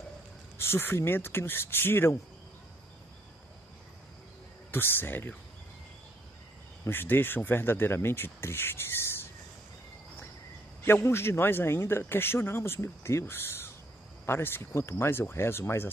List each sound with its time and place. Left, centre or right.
0.6 s speech: left
4.6 s speech: left
6.8 s speech: left
10.8 s a man's voice: left